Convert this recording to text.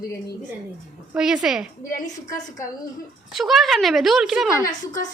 বিরিয়ানি। হয়ে গেছে। বিরিয়ানি শুকা শুকা। শুকা কেন নেবে? দূর কি? না, শুকা।